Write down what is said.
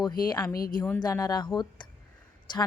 पोहे आम्ही घेऊन जाणार आहोत. छान.